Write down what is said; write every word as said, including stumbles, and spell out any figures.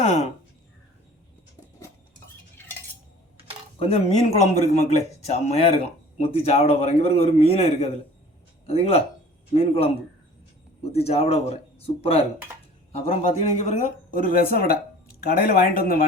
கொஞ்சம் மீன் குழம்பு இருக்குது மக்களே, செம்மையாக இருக்கும். ஊற்றி சாப்பிட போகிறேன். இங்கே பாருங்க, ஒரு மீனும் இருக்குது அதில், அதுங்களா? மீன் குழம்பு ஊற்றி சாப்பிட போகிறேன், சூப்பராக இருக்கும். அப்புறம் பார்த்தீங்கன்னா இங்கே பாருங்க, ஒரு ரசம் வடை கடையில் வாங்கிட்டு வந்தேன்.